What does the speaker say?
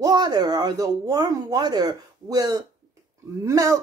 Water or the warm water will melt.